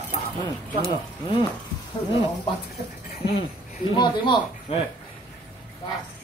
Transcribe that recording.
Lompat. Timo, Timo. Eh. Nah.